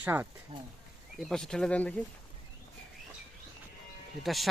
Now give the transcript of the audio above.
7। হ্যাঁ। এ পাশে ঠেলে দেন দেখি। এটা।